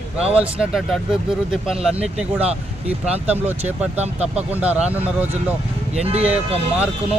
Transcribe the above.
రావాల్సినటువంటి అభివృద్ధి పనులన్నింటినీ కూడా ఈ ప్రాంతంలో చేపడతాం. తప్పకుండా రానున్న రోజుల్లో ఎన్డీఏ యొక్క మార్కును.